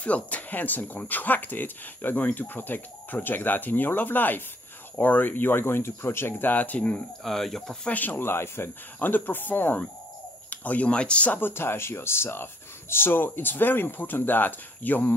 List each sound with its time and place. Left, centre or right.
0.0 s speech: left
6.5 s speech: left
7.2 s speech: centre
7.8 s speech: left
11.3 s speech: left